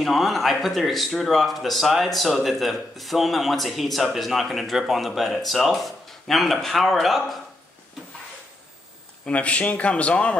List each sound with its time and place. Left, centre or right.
0.0 s speech: centre
9.2 s a man's voice: left